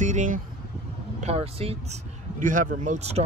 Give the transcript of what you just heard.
Seating, power seats. You do have remote start.